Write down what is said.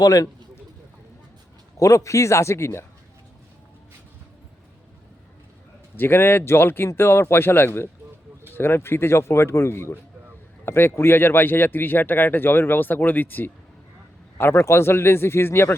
বলেন, কোনো ফিজ আছে কি না? যেখানে জল কিনতেও আমার পয়সা লাগবে, সেখানে আমি ফ্রিতে জব প্রোভাইড করব কী করে? আপনাকে 20,000, 22,000, 30,000 টাকার একটা জবের ব্যবস্থা করে দিচ্ছি, আর আপনার কনসালটেন্সি ফিজ নিয়ে আপনার।